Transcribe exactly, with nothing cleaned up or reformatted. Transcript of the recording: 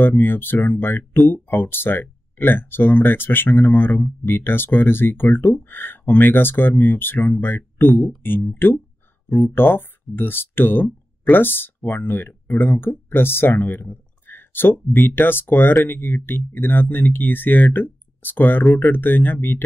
Mu epsilon by two outside അല്ലേ? So നമ്മുടെ expression എങ്ങനെ മാറും? Beta square is equal to omega square mu epsilon by two into root of this term plus one വരും. ഇവിടെ നമുക്ക് plus ആണ് വരുന്നത്. So beta square എനിക്ക് കിട്ടി. ഇതിനകത്ത് നിന്ന് എനിക്ക് ഈസി ആയിട്ട് സ്ക്വയർ റൂട്ട് എടുത്തു കഴിഞ്ഞാൽ ബീറ്റ.